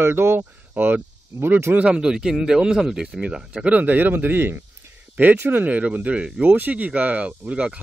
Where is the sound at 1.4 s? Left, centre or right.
Right.